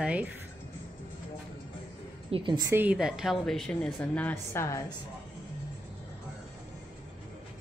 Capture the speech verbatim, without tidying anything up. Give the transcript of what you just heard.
Safe. You can see that television is a nice size.